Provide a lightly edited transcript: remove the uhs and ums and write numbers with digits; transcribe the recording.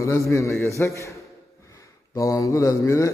Razmerine kelsak, dalamizni razmeri.